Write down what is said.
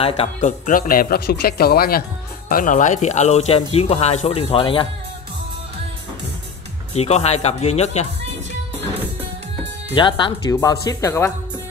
Hai cặp cực rất đẹp, rất xuất sắc cho các bác nha. Bác nào lấy thì alo cho em Chiến có hai số điện thoại này nha. Chỉ có hai cặp duy nhất nha. Giá 8 triệu bao ship cho các bác.